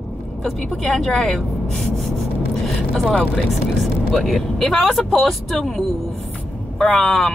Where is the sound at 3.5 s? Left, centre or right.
Centre.